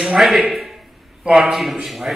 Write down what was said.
Mashunghaida, party na mashunghaida.